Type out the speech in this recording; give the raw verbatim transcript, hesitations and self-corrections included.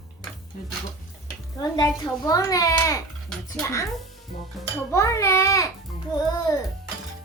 그리고 그런데 저번에 그 치킨 안, 먹어. 저번에 그.